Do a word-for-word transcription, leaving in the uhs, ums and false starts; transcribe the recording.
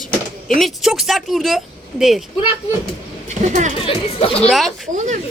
Emir çok sert vurdu. Değil. Burak vur. Burak.